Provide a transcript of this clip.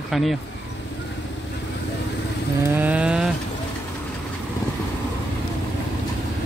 가네요. 예.